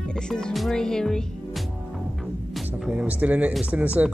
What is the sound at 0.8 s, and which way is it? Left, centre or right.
Speech, centre.